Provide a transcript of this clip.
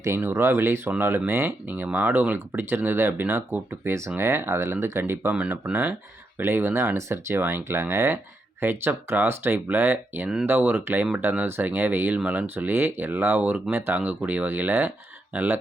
500 ரூவா விலை சொன்னாலுமே நீங்கள் மாடு உங்களுக்கு பிடிச்சிருந்தது அப்படின்னா கூப்பிட்டு பேசுங்க. அதுலேருந்து கண்டிப்பாக முன்ன பின்ன விலை வந்து அனுசரித்து வாங்கிக்கலாங்க. ஹெச்எப் கிராஸ் டைப்பில் எந்த ஒரு கிளைமேட்டாக இருந்தாலும் சரிங்க, வெயில் மழைன்னு சொல்லி எல்லா ஊருக்குமே தாங்கக்கூடிய வகையில் நல்ல.